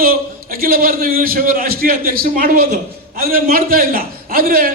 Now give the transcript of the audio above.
ಅಖಿಲ ಭಾರತ ವೀರಶೈವ ರಾಷ್ಟ್ರೀಯ ಅಧ್ಯಕ್ಷರು ಮಾಡ್ಬೋದು, ಆದ್ರೆ ಮಾಡ್ತಾ ಇಲ್ಲ. ಆದ್ರೆ.